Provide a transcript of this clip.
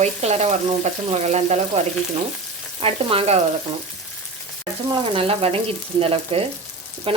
White கலராக வரணும் பச்சை மிளகாலாம், அந்த அளவுக்கு வதக்கிக்கணும். அடுத்து மாங்காய் வதக்கணும். பச்சை மிளகா நல்லா வதங்கிடுச்சு இந்த அளவுக்கு. இப்போ.